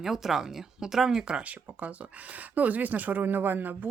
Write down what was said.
У травні. У травні краще показує. Ну, звісно, що руйнувань.